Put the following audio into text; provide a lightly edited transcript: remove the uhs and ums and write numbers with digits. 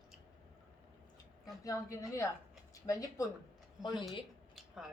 ลองกินอันนี้อ่ะแบบญี่ปุ่นเกาหลี ค่ะ